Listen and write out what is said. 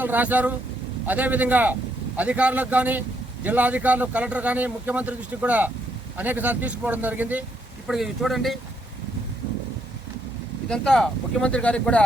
రాశారు. అదేవిధంగా అధికారులకు కానీ, జిల్లా అధికారులు, కలెక్టర్ కానీ, ముఖ్యమంత్రి దృష్టికి కూడా అనేక సార్లు తీసుకుపోవడం జరిగింది. ఇప్పుడు ఇది చూడండి, ఇదంతా ముఖ్యమంత్రి గారికి కూడా.